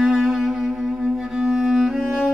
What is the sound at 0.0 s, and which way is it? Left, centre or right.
Music, centre.